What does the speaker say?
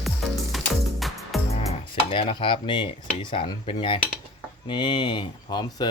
เสร็จแล้วนะครับ นี่สีสันเป็นไง นี่พร้อมเสิร์ฟ